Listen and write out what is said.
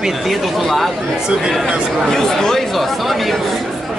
PT do outro lado. E os dois, ó, são amigos.